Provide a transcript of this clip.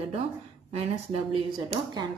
Minus W இசட்டும் cancel.